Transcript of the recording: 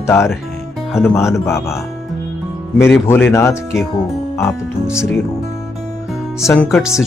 अवतार हैं हनुमान बाबा, मेरे भोलेनाथ के हो आप दूसरे रूप। संकट से।